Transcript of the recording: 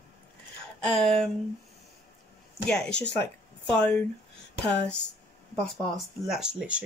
Yeah, it's just like phone, purse, bus pass. That's literally.